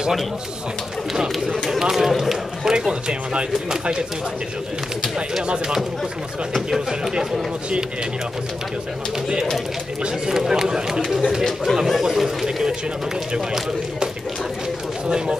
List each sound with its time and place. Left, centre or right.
1.8 s speech: centre
2.7 s speech: right
6.7 s speech: centre
10.5 s speech: centre
15.0 s speech: right